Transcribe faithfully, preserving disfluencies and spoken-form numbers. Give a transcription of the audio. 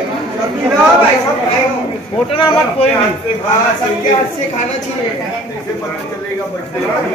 Photo ना मत कोई भी। हाँ, सबके हाथ से खाना चाहिए। कैसे पता चलेगा बर्थडे?